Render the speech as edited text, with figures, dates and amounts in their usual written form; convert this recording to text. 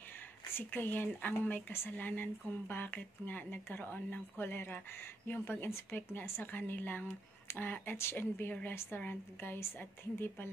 Si Cayenne ang may kasalanan kung bakit nga nagkaroon ng kolera yung pag-inspect nga sa kanilang H&B restaurant, guys, at hindi pala.